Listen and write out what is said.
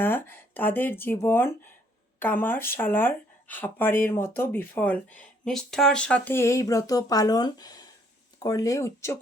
তাদের জীবন কামারশালার হাপারের মতো বিফল। নিষ্ঠার সাথে এই ব্রত পালন করলে উচ্চ।